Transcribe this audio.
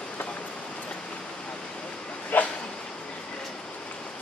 (no speech)